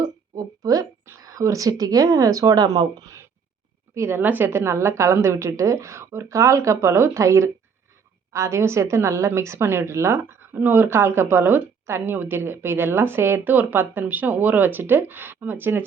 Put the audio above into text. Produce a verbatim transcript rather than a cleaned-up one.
உப்பு, ஒரு சிட்டிகை சோடா மாவு, இதெல்லாம் சேர்த்து நல்லா கலந்து விட்டுட்டு ஒரு கால் கப் அளவு தயிர் அதையும் சேர்த்து நல்லா மிக்ஸ் பண்ணி விட்டுடலாம். இன்னும் ஒரு கால் கப் அளவு தண்ணி ஊற்றிடுங்க. இப்போ இதெல்லாம் சேர்த்து ஒரு பத்து நிமிஷம் ஊற வச்சுட்டு நம்ம சின்ன.